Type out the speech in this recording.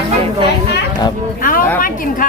ครับ เอามากินข้าว